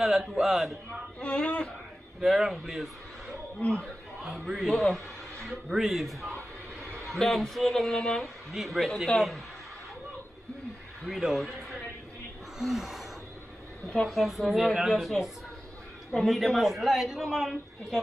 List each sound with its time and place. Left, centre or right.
0.0 s a man's voice: centre
1.2 s speech: centre
2.2 s a man's voice: centre
4.2 s a man's voice: centre
11.1 s a man's voice: centre
12.5 s gasp: centre
14.0 s a man's voice: centre